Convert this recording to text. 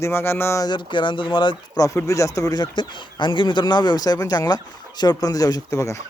दिमागानं जर केला तर तुम्हाला प्रॉफिट बी जास्त भेटू शकते. आणखी मित्रांनो, हा व्यवसाय पण चांगला शेवटपर्यंत जाऊ शकते बघा.